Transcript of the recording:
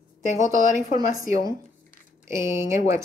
Tengo toda la información en el website.